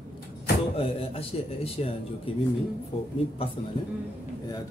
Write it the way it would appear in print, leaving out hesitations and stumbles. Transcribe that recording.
So Asia Njoki, mimi, for me personally.